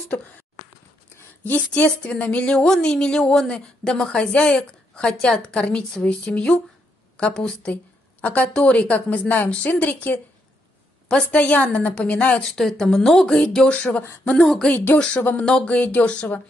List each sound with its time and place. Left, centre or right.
1.4 s a woman's voice: left
12.4 s a woman's voice: centre
15.1 s a woman's voice: left
15.4 s a woman's voice: centre